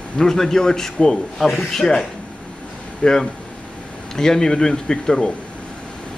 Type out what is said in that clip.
Нужно делать школу, обучать. Я имею в виду инспекторов.